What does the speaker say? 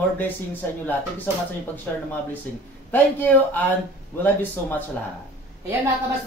More blessings sa inyo lahat. Thank you so much sa inyong pag-share ng mga blessing. Thank you and we love you so much sa lahat. Ayan mga kabas.